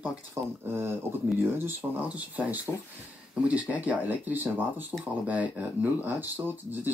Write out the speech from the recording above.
Impact op het milieu dus van auto's, fijn stof. Dan moet je eens kijken, ja, elektrisch en waterstof, allebei nul uitstoot. Dit is